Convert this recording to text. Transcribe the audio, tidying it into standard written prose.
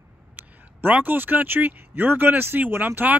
Broncos country, you're going to see what I'm talking